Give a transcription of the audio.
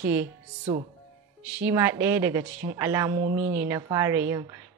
So, shi ma ɗaya daga cikin alamomi ne na fara yin.